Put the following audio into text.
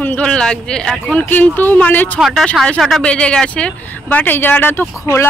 সুন্দর লাগছে। এখন কিন্তু মানে 6টা 6:30 বেজে গেছে, বাট এই জায়গাটা তো খোলা।